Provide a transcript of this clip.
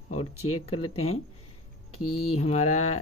और चेक कर लेते हैं कि हमारा।